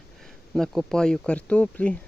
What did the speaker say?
Накопаю картоплі.